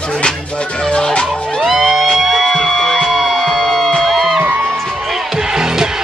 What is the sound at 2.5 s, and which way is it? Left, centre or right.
Music, centre.